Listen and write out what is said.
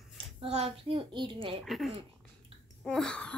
I'm still eating it.